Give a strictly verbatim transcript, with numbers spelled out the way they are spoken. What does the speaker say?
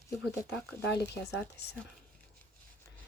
І буде так далі в'язатися.